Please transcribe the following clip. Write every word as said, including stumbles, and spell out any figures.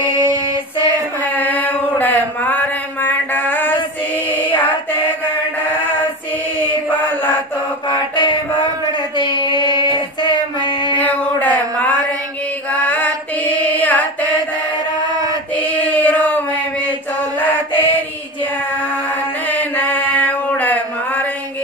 देश में। उड़ मार मंडासी आते गंडासी पाला तो काटे बगड़ देश में। उड़ मारेंगी गाती आते दराती रो में भी चोला तेरी जान न। उड़ मारेंगी।